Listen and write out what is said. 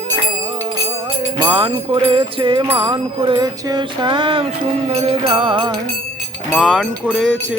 মান করেছে, মান করেছে শ্যাম সুন্দর রায়, মান করেছে।